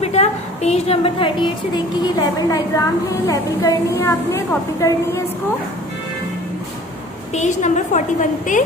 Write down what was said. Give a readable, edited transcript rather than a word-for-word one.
बेटा page number 38 से देखिए, ये लेबल डायग्राम है, लेबल करनी है आपने, कॉपी करनी है इसको। पेज नंबर 41 पे।